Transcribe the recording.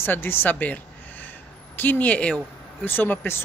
De saber. Quem é eu? Eu sou uma pessoa.